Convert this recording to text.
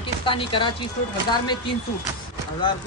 Pakistani Karachi suit 1000 में 3 suit. 1000।